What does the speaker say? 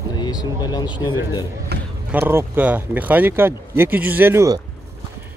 Мына ээсинин байланыш номерлери. Коробка механика, 250.